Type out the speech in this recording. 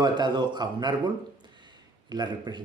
Atado a un árbol. La